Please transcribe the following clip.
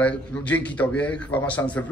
No, dzięki tobie chyba ma szansę.